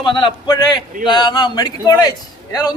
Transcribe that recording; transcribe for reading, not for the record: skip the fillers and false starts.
വന്നാൽ അപ്പോഴേ medical college. വേറെ.